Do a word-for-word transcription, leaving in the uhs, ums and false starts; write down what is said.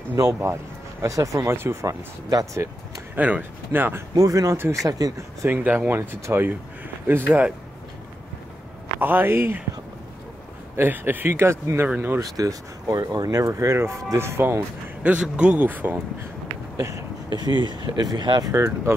Nobody. Except for my two friends. That's it. Anyways, now, moving on to the second thing that I wanted to tell you is that I, if, if you guys never noticed this or, or never heard of this phone, it's a Google phone. If, if you, if you have heard of